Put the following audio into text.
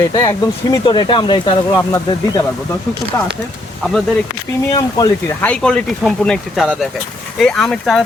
এটা একদম সীমিত রেটে আমরা এই চারাগুলো আপনাদের দিতে পারবো। দর্শক শ্রোতা আসেন, আপনাদের একটি প্রিমিয়াম কোয়ালিটির হাই কোয়ালিটি সম্পূর্ণ একটি চারা দেখায়। এই আমের চারা।